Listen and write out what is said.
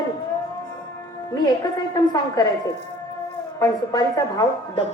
मी एकच item song करायचे, पण सुपारीचा भाव.